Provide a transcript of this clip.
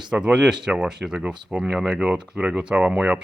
320 właśnie tego wspomnianego, od którego cała moja